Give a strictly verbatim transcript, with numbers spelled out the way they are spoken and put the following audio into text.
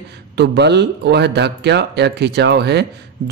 तो बल वह धक्का या खिंचाव है।